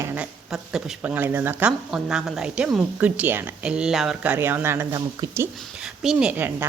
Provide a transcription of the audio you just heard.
10 പുഷ്പങ്ങളെന്ന് നോക്കാം. ഒന്നാമതായിട്ട് മുക്കുറ്റിയാണ്. എല്ലാവർക്കും അറിയാവുന്നതാണ് എന്താ മുക്കുറ്റി. പിന്നെ രണ്ടാമത്.